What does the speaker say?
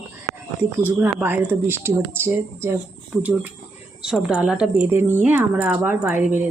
দিয়ে পুজোগুলো, বাইরে তো বৃষ্টি হচ্ছে, যে পুজোর সব ডালাটা বেঁধে নিয়ে আমরা আবার বাইরে বেরিয়ে।